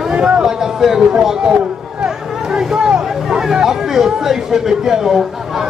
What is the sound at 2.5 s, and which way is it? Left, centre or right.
A man's voice, centre.